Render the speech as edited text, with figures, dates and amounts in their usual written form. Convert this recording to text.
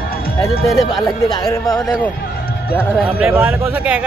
ऐसे तेरे बालक दिखा रहे बाबा, देखो अपने बालकों से कह।